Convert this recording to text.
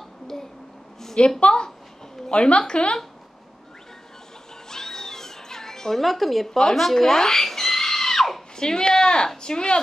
네. 예뻐? 얼마큼? 얼마큼 예뻐, 얼마큼? 지우야? 지우야, 지우야.